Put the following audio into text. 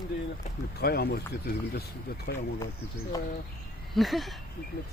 Dreiarmer ist jetzt, das der Dreiarmer gerade gesehen. Ja. Sieht mit.